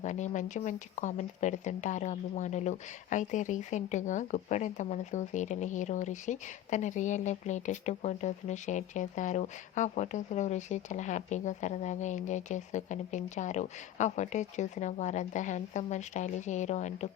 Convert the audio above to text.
మంచి మంచి కామెంట్స్ పెడుతుంటారు అభిమానులు. అయితే రీసెంట్గా గుప్పెడంత మనసు సీరియల్ హీరో రిషి తన real life latest ఫొటోస్ను share చేశారు. ఆ ఫొటోస్లో రిషి చాలా హ్యాపీగా, సరదాగా ఎంజాయ్ చేస్తూ కనిపించారు. ఆ ఫొటోస్ చూసిన వారంతా handsome and stylish hero అంటూ.